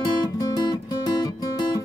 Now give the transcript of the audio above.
(no speech)